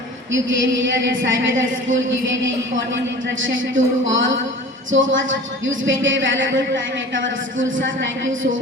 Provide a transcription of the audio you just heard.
You came here at Saimedha School, giving an important introduction to all. So much you spend a valuable time at our school, sir. Thank you so